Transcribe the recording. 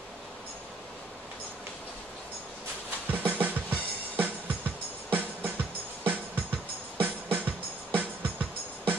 (no speech)